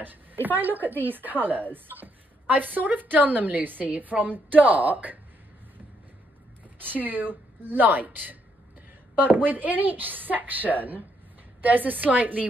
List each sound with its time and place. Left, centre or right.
0.0 s speech: right
6.8 s speech: right